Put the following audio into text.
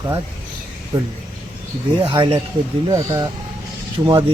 কাজ করলো, দিয়ে হাইলাইট করে দিল, একটা চুমা দিয়ে।